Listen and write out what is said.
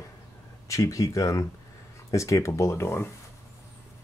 cheap heat gun is capable of doing.